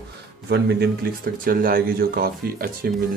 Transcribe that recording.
1 million clicks तक चल जाएगी, जो काफ़ी अच्छी मिल।